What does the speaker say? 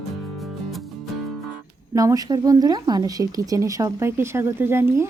নমস্কার বন্ধুরা, মানসীর কিচেনে সবাইকে স্বাগত জানিয়ে।